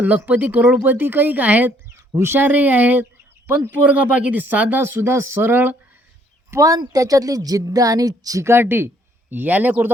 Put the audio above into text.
लखपती करोडपती काही आहेत, हुशारही आहेत, पण पोरगा पा किती साधा सुधा सरळ, पण त्याच्यातली जिद्द आणि चिकाटी याले करतो.